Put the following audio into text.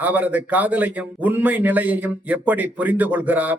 அவரது காதலையும் உண்மை நிலையையும் எப்படி புரிந்து கொள்கிறார்?